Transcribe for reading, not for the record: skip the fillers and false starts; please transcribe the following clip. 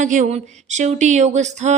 घेऊन शेवटी योगस्थ.